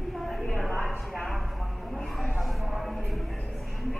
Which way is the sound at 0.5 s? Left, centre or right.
Centre.